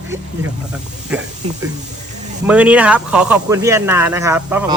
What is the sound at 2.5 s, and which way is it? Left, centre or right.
Speech, centre.